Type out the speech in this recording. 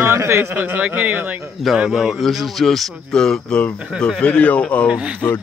On Facebook, so I can't even like. No, this is just the video of the